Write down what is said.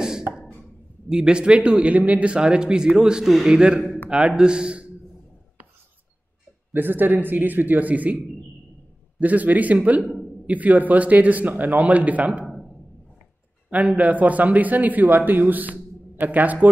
The best way to eliminate this RHP0 is to either add this resistor in series with your CC. This is very simple if your first stage is a normal diff amp, and for some reason if you are to use a cascode